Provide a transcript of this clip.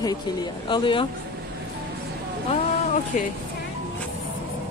Heykeli yer alıyor. Aa, okey.